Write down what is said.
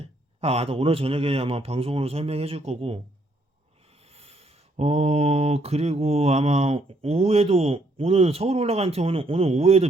아, 맞다. 오늘 저녁에 아마 방송으로 설명해 줄 거고. 그리고 아마 오후에도 오늘 서울 올라가는 팀 오늘 오후에도.